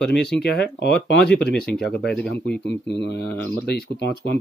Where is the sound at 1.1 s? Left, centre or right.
Left.